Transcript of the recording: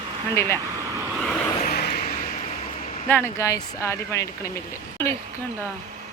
കണ്ടില്ല? ഇതാണ് ഗായ്സ് ആദ്യം പണിയെടുക്കണ മില്ല്. വിളിക്കണ്ടോ?